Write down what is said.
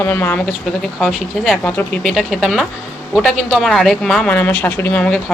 আমার মা আমাকে ছোটো থেকে খাওয়া শিখিয়েছে, একমাত্র পেঁপেটা খেতাম না, ওটা কিন্তু আমার আরেক মা মানে আমার শাশুড়ি মা আমাকে খাওয়া।